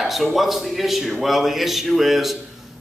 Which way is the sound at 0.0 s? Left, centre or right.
Centre.